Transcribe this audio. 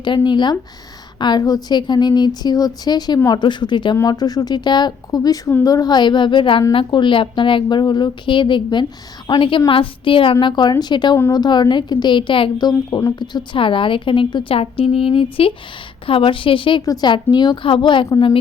এটা নিলাম। আর হচ্ছে এখানে নিচ্ছি হচ্ছে সেই মটরশুঁটিটা। মটরশুঁটিটা খুবই সুন্দর হয় এভাবে রান্না করলে, আপনারা একবার হলেও খেয়ে দেখবেন। অনেকে মাছ দিয়ে রান্না করেন, সেটা অন্য ধরনের, কিন্তু এটা একদম কোনো কিছু ছাড়া। আর এখানে একটু চাটনি নিয়ে নিচ্ছি, খাবার শেষে একটু চাটনিও খাবো। এখন আমি।